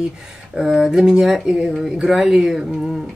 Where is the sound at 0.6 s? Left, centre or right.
Centre.